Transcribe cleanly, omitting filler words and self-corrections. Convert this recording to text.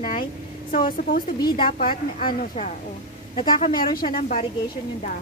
So, supposed to be, dapat, ano siya, oh, nagkakameron siya ng variegation yung dahon.